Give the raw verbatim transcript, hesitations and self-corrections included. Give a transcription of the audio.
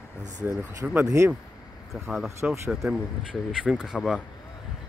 אז אני חושב מדהים ככה לחשוב שאתם שיושבים ככה ב...